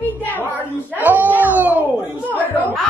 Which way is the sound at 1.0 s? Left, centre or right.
Right.